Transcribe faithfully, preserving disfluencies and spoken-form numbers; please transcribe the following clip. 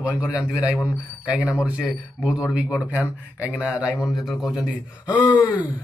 ଭୟଙ୍କର ଜାଣିଥିବେ ରାଇମୋହନ, କାହିଁକିନା ମୋର ସିଏ ବହୁତ ବଡ଼ ବିଗ୍ ବଡ଼ ଫ୍ୟାନ୍। କାହିଁକିନା ରାଇମୋହନ ଯେତେବେଳେ କହୁଛନ୍ତି।